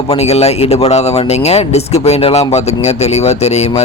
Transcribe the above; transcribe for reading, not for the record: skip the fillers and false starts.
பணிகளில் ஈடுபடாத வண்டிங்க. டிஸ்க் பெயிண்டெல்லாம் பார்த்துக்குங்க, தெளிவாக தெரியுமா.